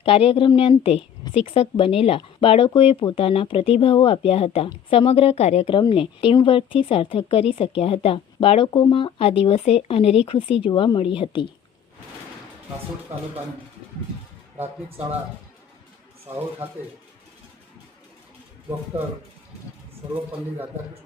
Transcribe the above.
કાર્યક્રમને અંતે શિક્ષક બનેલા બાળકોએ પોતાના પ્રતિભાવો આપ્યા હતા. સમગ્ર કાર્યક્રમને ટીમવર્કથી સાર્થક કરી શક્યા હતા. બાળકોમાં આ દિવસે અનેરી ખુશી જોવા મળી હતી. હાંસોટ તાલુકાની પ્રાથમિક શાળા સાહોલ ખાતે ડૉક્ટર સર્વપલ્લી રાધાકૃષ્ણ.